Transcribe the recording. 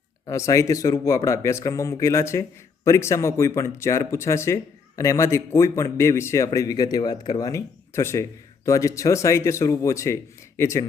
સાહિત્ય સ્વરૂપો આપણા અભ્યાસક્રમમાં મૂકેલા છે. પરીક્ષામાં કોઈ પણ ચાર પૂછાશે અને એમાંથી કોઈ પણ બે વિશે આપણે વિગતે વાત કરવાની થશે. તો આ જે છ સાહિત્ય સ્વરૂપો છે એ છે.